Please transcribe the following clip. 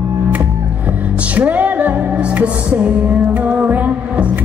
Trailers for sale or rent.